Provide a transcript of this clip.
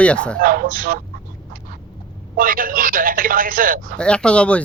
আছে। একটা কি মারা গেছে? একটা জব।